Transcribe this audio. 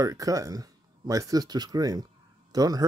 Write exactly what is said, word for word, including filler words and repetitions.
Cutting, my sister screamed, "Don't hurt."